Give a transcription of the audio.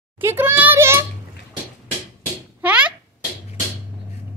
कीकरू ना रे? हैं?